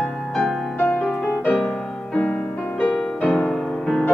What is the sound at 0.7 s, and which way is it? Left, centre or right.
Music, left.